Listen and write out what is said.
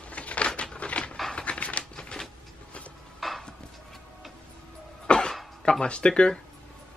Got my sticker.